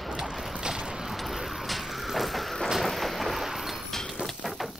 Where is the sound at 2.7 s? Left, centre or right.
Centre.